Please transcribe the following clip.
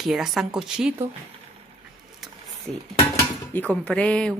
Quiera sancochito. Sí. Y compré